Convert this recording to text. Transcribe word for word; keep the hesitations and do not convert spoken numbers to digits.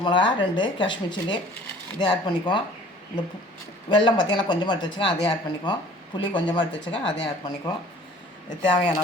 மிளகா ரெண்டு, காஷ்மீர் சில்லி இதையும் ஆட் பண்ணிக்குவோம். இந்த வெல்லம் பார்த்திங்கன்னா கொஞ்சமாக எடுத்து வச்சுக்கோங்க, அதையும் ஆட் பண்ணிக்குவோம். புளி கொஞ்சமாக எடுத்து வச்சுக்கோங்க, அதையும் ஆட் பண்ணிக்குவோம். இது தேவையான.